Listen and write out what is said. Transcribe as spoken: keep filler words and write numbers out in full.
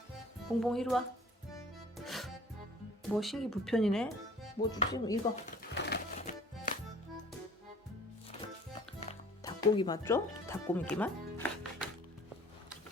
봉봉 이리 와. 뭐 신기 불편이네. 뭐 주지? 이거. 닭고기 맞죠? 닭고기 맛?